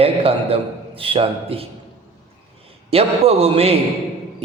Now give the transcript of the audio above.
ஏகாந்தம், சாந்தி. எப்பவுமே.